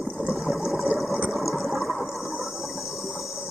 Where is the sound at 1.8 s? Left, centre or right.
Centre.